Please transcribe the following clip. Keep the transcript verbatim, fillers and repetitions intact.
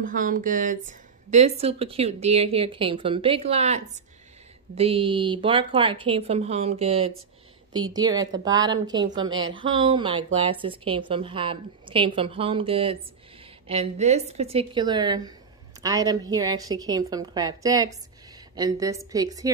Home Goods. This super cute deer here came from Big Lots. The bar cart came from Home Goods. The deer at the bottom came from At Home. My glasses came from came from Home Goods. And this particular item here actually came from Craftex. And this pics here.